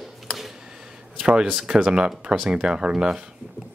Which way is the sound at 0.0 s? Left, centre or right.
Centre.